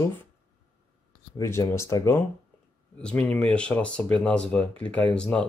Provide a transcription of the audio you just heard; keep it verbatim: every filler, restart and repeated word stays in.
Wyjdziemy z tego. Zmienimy jeszcze raz sobie nazwę, klikając na